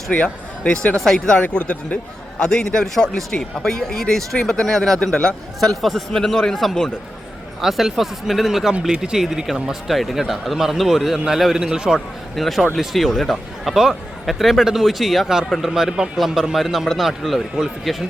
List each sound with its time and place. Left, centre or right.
0.1 s a man's voice: left
1.5 s speech: left
2.4 s a man's voice: centre
5.5 s a man's voice: centre
7.6 s speech: centre
9.9 s speech: centre
12.4 s speech: centre
15.7 s speech: centre